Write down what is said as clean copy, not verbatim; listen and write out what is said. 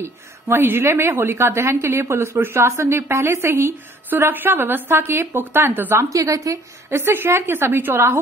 वहीं जिले में होलिका दहन के लिए पुलिस प्रशासन ने पहले से ही सुरक्षा व्यवस्था के पुख्ता इंतजाम किए गए थे। इससे शहर के सभी चौराहों।